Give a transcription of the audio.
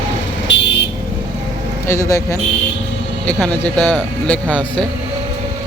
এই যে দেখেন, এখানে যেটা লেখা আছে।